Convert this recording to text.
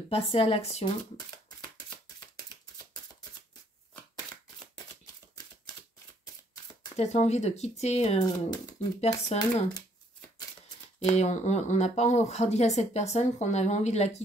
Passer à l'action. Peut-être l'envie de quitter une personne. Et on n'a pas encore dit à cette personne qu'on avait envie de la quitter.